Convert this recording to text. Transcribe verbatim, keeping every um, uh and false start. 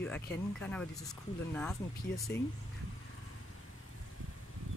Erkennen kann, aber dieses coole Nasenpiercing.